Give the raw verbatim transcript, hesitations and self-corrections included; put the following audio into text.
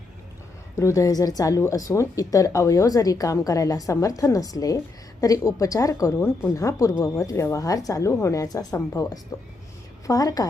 हृदय जर चालू असून इतर अवयव जरी काम करायला समर्थ नसले तरी उपचार करून पुन्हा पूर्ववत व्यवहार चालू होण्याचा संभव असतो. फार काळ.